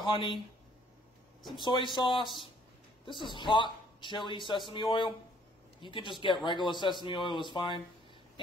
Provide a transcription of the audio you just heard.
Honey, some soy sauce. This is hot chili sesame oil. You could just get regular sesame oil, is fine.